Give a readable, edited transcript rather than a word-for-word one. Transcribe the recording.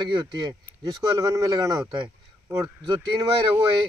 लगी होती है जिसको L1 में लगाना होता है, और जो 3 वायर है वो है।